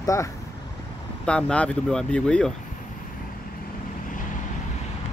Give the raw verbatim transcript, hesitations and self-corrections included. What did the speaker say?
Tá, tá a nave do meu amigo aí, ó.